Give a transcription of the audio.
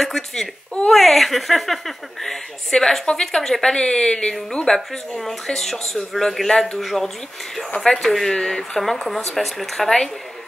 Coup de fil. Ouais. C'est bah, je profite comme j'ai pas les loulous, bah plus vous montrer sur ce vlog là d'aujourd'hui. En fait, vraiment comment se passe le travail.